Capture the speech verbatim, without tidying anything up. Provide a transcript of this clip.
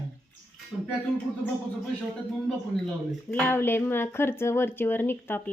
पण पेट्रोल पुरतं बापूचं पैसे होतात म्हणून बापूने लावले. लावले मग खर्च वरची वर निघतो आपला.